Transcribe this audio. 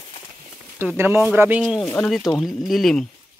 Tingnan mo ang grabing ano dito, lilim.